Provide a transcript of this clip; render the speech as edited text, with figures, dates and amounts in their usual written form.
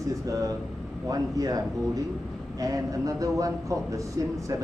This is the one here I'm holding, and another one called the SIM7.